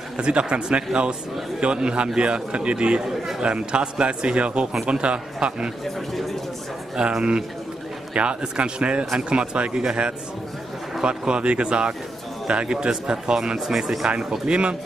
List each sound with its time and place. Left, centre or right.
0.2 s speech: right
3.1 s speech: centre
3.4 s speech: right
7.0 s speech: right
14.5 s speech: right